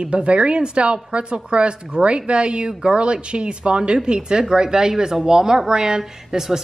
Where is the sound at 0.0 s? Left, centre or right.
Right.